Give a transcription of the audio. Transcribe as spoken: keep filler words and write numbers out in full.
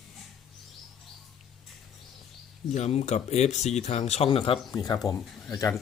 ย้ำกับ FC ทางช่องนะครับนี่ครับผมอาจารย์